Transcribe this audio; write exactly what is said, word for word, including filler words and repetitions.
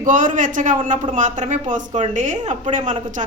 గోరువెచ్చగా ఉన్నప్పుడు మాత్రమే పోసుకోండి, అప్పుడే మనకు.